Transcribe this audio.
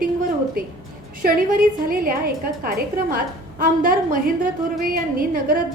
वर होते. शनिवारी झालेल्या एका कार्यक्रमात आमदार महेंद्र थोरवे यांनी नगर.